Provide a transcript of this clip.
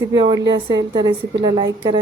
Recipe आवडली असेल तर रेसिपीला लाईक करा.